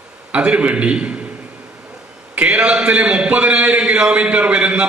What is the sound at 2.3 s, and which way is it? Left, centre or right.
A man's voice, right.